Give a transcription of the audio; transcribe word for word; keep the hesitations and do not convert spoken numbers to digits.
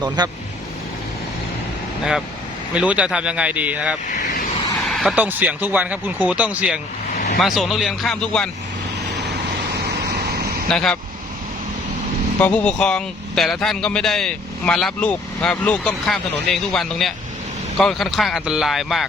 นนครับ นะครับ ไม่รู้จะทำยังไงดีนะครับ ก็ต้องเสี่ยงทุกวันครับ คุณครูต้องเสี่ยงมาส่งนักเรียนข้ามทุกวัน นะครับ เพราะผู้ปกครองแต่ละท่านก็ไม่ได้มารับลูกนะครับ ลูกต้องข้ามถนนเองทุกวันตรงเนี้ย ก็ค่อนข้างอันตรายมาก